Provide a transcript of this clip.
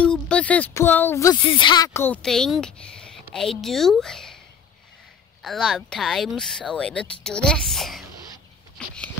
Versus Pro versus Hackle thing I do a lot of times. Oh wait, let's do this.